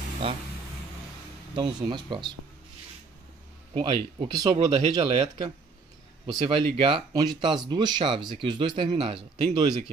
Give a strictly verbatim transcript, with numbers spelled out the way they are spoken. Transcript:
Tá? Dá um zoom mais próximo. Com, aí, o que sobrou da rede elétrica, você vai ligar onde tá as duas chaves aqui, os dois terminais. Ó. Tem dois aqui.